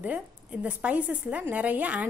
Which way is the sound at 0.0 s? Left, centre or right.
Centre.